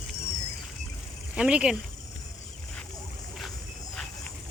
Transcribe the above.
American.